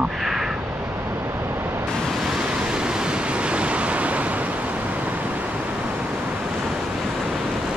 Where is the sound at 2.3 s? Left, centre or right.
Right.